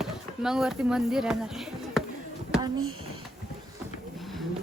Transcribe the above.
मग वरती मंदिर येणार आहे आणि.